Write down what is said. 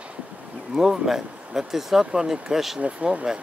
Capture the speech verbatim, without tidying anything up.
Movement, but it's not only question of movement.